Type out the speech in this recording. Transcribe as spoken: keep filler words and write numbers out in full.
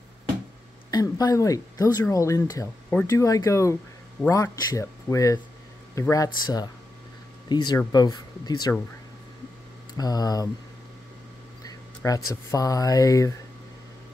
And by the way, those are all Intel. Or do I go Rockchip with the Radxa? These are both, these are um, Radxa five.